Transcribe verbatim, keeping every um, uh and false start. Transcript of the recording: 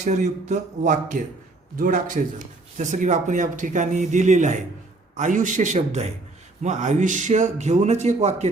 अक्षरयुक्त वाक्य जोडाक्षरचं, जसं की आपण या ठिकाणी दिलेलं आहे, आयुष्य शब्द आहे. मग आयुष्य घेऊनच एक वाक्य.